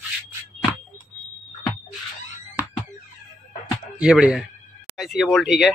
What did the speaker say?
ये बढ़िया है। ये बोल्ट ठीक है।